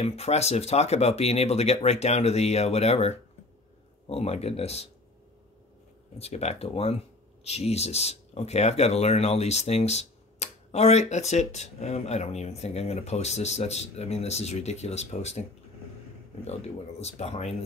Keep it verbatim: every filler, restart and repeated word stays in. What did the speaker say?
Impressive. Talk about being able to get right down to the uh, whatever. Oh my goodness. Let's get back to one. Jesus. Okay, I've got to learn all these things. All right, that's it. Um, I don't even think I'm gonna post this. That's, I mean, this is ridiculous posting. Maybe I'll do one of those behind the